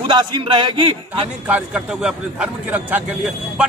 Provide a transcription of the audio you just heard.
उदासीन रहेगी। कार्य करते हुए अपने धर्म की रक्षा के लिए।